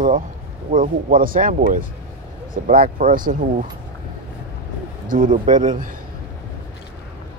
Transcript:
What a Sambo is. It's a black person who do the bidding.